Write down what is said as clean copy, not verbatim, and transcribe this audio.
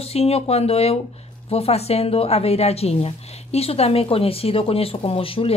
Quando eu vou fazendo a beiradinha. Isso também conhecido, eu conheço como julienne.